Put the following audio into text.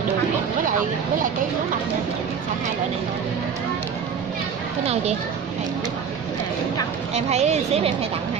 Đường với lại cái lúa mạch nè, xài hai loại này thôi. Cái nào chị? Em thấy ship em hay tặng hai.